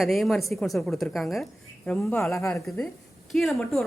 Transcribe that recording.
அதே மாதிரி சீக்வன்ஸ் கொடுத்துருக்காங்க. ரொம்ப அழகாக இருக்குது. கீழே மட்டும் ஒரு